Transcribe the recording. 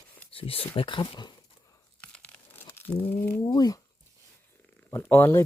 สวยๆครับ อุ้ย อ่อนๆเลย